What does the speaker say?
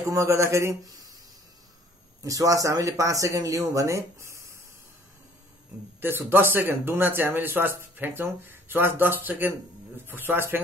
कुम्भक गर्दाखेरि श्वास हामीले 5 सेकेन्ड लियौँ भने त्यसको 10 सेकेन्ड दुना चाहिँ हामीले श्वास फ्याँक्छौँ। श्वास 10 सेकेन्ड श्वास।